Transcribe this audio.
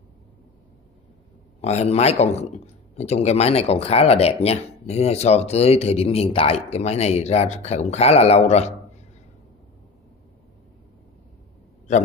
Ngoại hình máy còn, nói chung cái máy này còn khá là đẹp nha. Nếu so với thời điểm hiện tại, cái máy này ra cũng khá là lâu rồi.